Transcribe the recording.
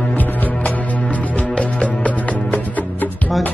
আজ।